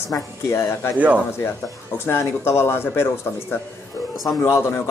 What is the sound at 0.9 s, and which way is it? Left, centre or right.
Speech, right.